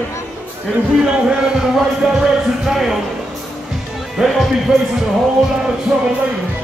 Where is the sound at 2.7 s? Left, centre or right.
Centre.